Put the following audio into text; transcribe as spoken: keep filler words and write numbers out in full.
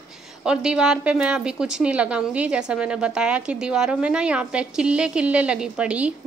और दीवार पे मैं अभी कुछ नहीं लगाऊंगी, जैसा मैंने बताया कि दीवारों में ना यहाँ पे किल्ले किल्ले लगी पड़ी।